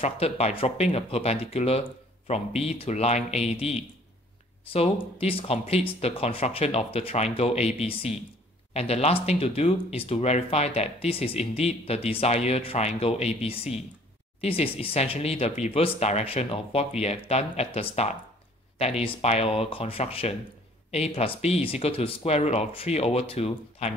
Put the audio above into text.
Constructed by dropping a perpendicular from B to line AD. So this completes the construction of the triangle ABC. And the last thing to do is to verify that this is indeed the desired triangle ABC. This is essentially the reverse direction of what we have done at the start. That is, by our construction, A plus B is equal to square root of 3 over 2 times